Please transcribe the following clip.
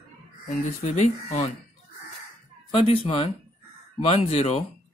and this will be on. For this one, 1 0.